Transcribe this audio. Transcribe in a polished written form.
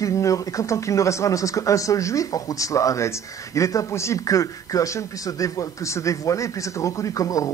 Tant qu'il ne restera ne serait-ce qu'un seul juif en Chutz La'aretz, il est impossible que Hachem puisse se dévoiler, puisse être reconnu comme